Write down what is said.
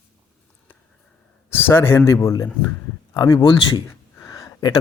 Sir Henry বললেন, আমি বলছি এটা।